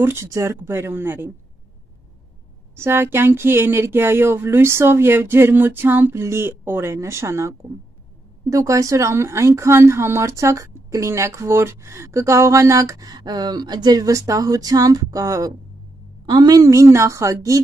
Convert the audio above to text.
Լուրջ ձեռքբերումների։ Սա կյանքի էներգիայով, լույսով եւ ջերմությամբ լի օր է նշանակում։ Դուք այսօր այնքան համարձակ կլինեք, որ կկարողանաք ձեր վստահությամբ ամեն մի նախագիծ։